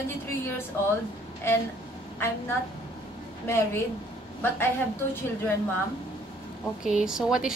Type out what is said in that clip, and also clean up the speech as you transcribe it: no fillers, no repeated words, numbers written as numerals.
23 years old and I'm not married, but I have two children, ma'am. Okay, so what is